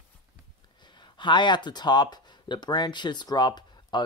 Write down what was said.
High at the top, the branches drop a